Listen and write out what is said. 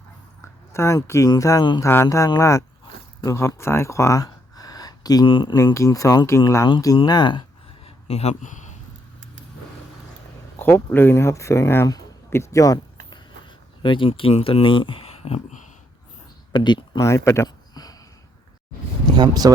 สร้างกิ่งสร้างฐานสร้างราก ดูครับซ้ายขวา กิ่งหนึ่งกิ่งสองกิ่งหลังกิ่งหน้า นี่ครับ ครบเลยนะครับ สวยงามปิดยอด เลยจริงๆต้นนี้นะครับ ประดิษฐ์ไม้ประดับ นี่ครับส